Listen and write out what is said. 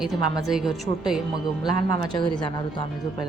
इथे मामाचं घर छोटं आहे, मग लहान मामाच्या घरी जाणार होतो आम्ही झोपायला.